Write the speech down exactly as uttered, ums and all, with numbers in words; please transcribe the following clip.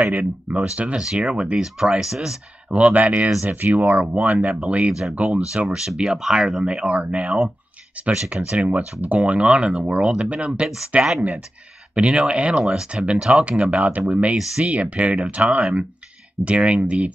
Most of us here with these prices. Well, that is if you are one that believes that gold and silver should be up higher than they are now, especially considering what's going on in the world. They've been a bit stagnant. But you know, analysts have been talking about that we may see a period of time during the